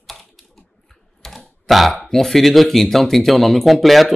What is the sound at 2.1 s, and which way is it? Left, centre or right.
Speech, centre.